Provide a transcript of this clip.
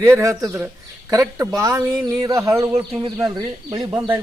ಹಿರಿಯರು ಹೇಳ್ತಿದ್ರು, ಕರೆಕ್ಟ್ ಬಾವಿ ನೀರು ಹಳ್ಳಗಳು ತುಂಬಿದ ಮೇಲೆ ರೀ ಮಳೆ ಬಂದಾಗಿ.